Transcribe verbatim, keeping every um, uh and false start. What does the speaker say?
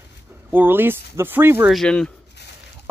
Will release the free version.